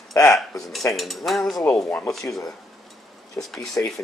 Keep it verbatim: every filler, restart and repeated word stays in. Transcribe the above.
That was insane. That was a little warm. Let's use a, just be safe.